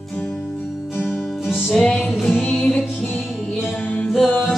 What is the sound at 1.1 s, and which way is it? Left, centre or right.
Music, centre.